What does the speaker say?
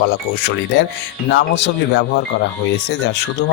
কলাকৌশলীদের নাম ও ছবি ব্যবহার করা হয়েছে, যা শুধুমাত্র।